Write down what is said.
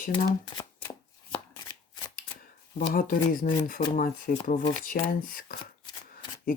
Багато різної інформації про Вовчанськ. І